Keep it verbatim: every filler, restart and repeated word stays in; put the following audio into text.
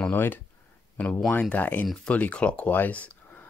Solenoid. I'm going to wind that in fully clockwise.